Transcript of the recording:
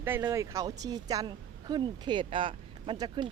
ได้เลยเขาชีจันทร์ขึ้นเขตมันจะขึ้น